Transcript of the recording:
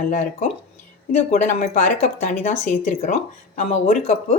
நல்லாயிருக்கும். இது கூட நம்ம இப்போ அரை கப் தண்ணி தான் சேர்த்துருக்குறோம். நம்ம ஒரு கப்பு.